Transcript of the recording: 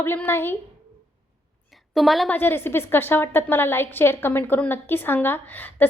Problem नाही. तुम्हाला माझ्या रेसिपीज कशा वाटतात मला like, share, comment करून नक्की सांगा.